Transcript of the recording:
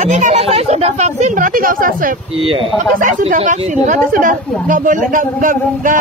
Berarti kalau saya sudah vaksin berarti nggak usah swab. Iya. Tapi saya sudah vaksin, berarti sudah nggak boleh, nggak.